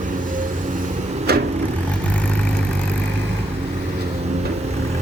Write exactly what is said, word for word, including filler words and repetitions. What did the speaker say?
(no speech)